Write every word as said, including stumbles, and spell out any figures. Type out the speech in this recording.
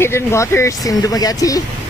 Hidden waters in Dumaguete.